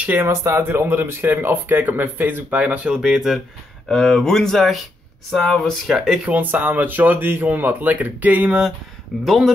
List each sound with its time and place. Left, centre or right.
0.2 s speech: right
3.0 s speech: centre
3.9 s speech: centre
5.9 s speech: centre
6.3 s speech: right
9.2 s speech: centre